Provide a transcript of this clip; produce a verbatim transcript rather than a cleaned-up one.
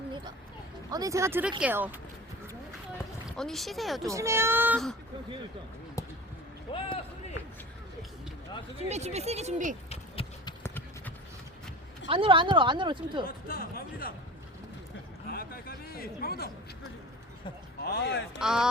언니가 언니 제가 들을게요. 언니 쉬세요 좀. 조심해요. 준비 준비 쓰기 준비. 안으로 안으로 안으로 침투. 아.